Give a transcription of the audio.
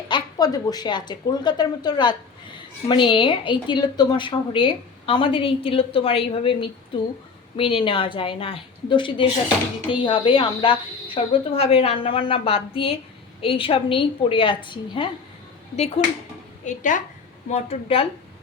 এক পদে বসে আছে। কলকাতার মতো রাত, মানে এই তিলোত্তমা শহরে আমাদের এই তিলোত্তমার এইভাবে মৃত্যু মেনে নেওয়া যায় না। দোষীদের শাস্তি দিতেই হবে। আমরা সর্বতোভাবে রান্নাবান্না বাদ দিয়ে এইসব নিয়েই পড়ে আছি। হ্যাঁ, দেখুন এটা মটর ডাল।